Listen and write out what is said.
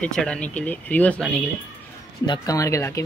चढ़ाने के लिए, रिवर्स लाने के लिए धक्का मार के लाके।